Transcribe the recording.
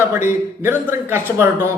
పడి నిరంతరం కష్టపడటం.